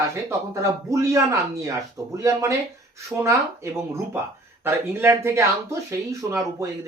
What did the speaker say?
আসে তখন তারা বুলিয়ান নিয়ে আসতো। বুলিয়ান মানে সোনা এবং রূপা, তারা ইংল্যান্ড থেকে আনতো, সেই সোনা রূপো।